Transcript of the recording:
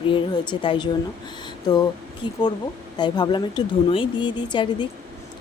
হয়েছে তাই জন্য। তো কী করব, তাই ভাবলাম একটু ধুনোই দিয়ে দিই চারিদিক।